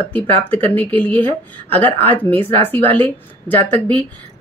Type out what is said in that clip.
प्राप्त करने के लिए है। अगर आज मेष राशि वाले जातक भी